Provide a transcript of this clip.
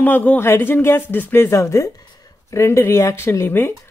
ஆகும்? Hydrogen case displays ஆகுது ரெண்டு ரியாக்ஷன்லையுமே.